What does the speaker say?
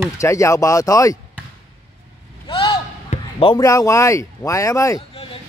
Sẽ vào bờ thôi. Bóng ra ngoài, ngoài em ơi.